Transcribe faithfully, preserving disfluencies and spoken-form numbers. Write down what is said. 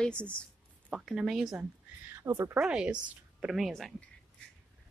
Place is fucking amazing. Overpriced, but amazing.